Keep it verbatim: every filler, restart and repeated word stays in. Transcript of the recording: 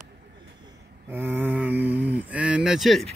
Um, and that's it.